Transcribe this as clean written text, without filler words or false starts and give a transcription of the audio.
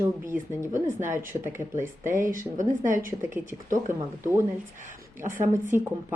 Обізнані, вони знають, що таке PlayStation, вони знають, що таке TikTok і McDonald's. А саме ці компанії.